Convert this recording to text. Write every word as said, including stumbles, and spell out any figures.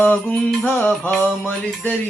బాగుందా భామలిద్దరి.